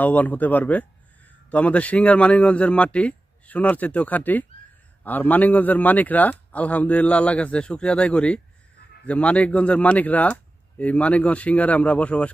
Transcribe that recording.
লাভবান হতে পারবে। তো আমাদের সিঙ্গার মানিকগঞ্জের মাটি সোনার চাইতেও খাঁটি। আর মানিকগঞ্জের মানিকরা আলহামদুলিল্লাহ, আল্লাহর কাছে শুকরিয়া আদায় করি যে মানিকগঞ্জের মানিকরা এই মানিকগঞ্জ সিঙ্গারে আমরা বসবাস।